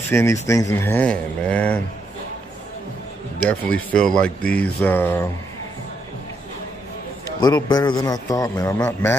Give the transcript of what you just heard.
Seeing these things in hand, man. Definitely feel like these a little better than I thought, man. I'm not mad.